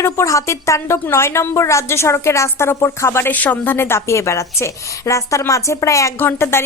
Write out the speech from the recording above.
ওপর হাতির তাণ্ডব। 9 নম্বর রাজ্য সড়কের রাস্তার ওপর খাবারের সন্ধানে দাপিয়ে বেড়াচ্ছে। রাস্তার মাঝে প্রায় 1 ঘন্টা দাঁড়িয়ে।